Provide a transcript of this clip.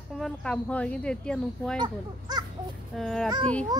অকণমান কাম হয়, কিন্তু এতিয়া নোহোৱাই হ'ল। ৰাতি।